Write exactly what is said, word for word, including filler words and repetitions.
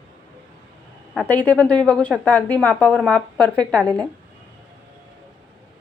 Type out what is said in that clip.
आता इथे पण तुम्ही बघू शकता, अगदी मापावर माप परफेक्ट आलेलं आहे.